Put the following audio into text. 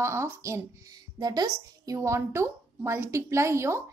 Of n. That is, you want to multiply your